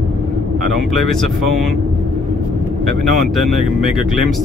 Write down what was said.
I don't play with the phone. Every now and then I make a glimpse.